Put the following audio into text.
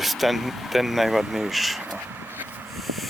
Jest ten najładniejszy. O.